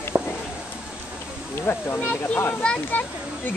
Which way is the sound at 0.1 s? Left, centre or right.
Right.